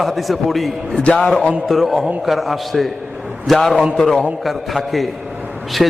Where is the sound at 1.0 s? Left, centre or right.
Centre.